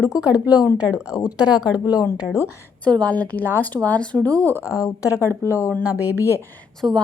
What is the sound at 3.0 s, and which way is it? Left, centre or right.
A woman's voice, left.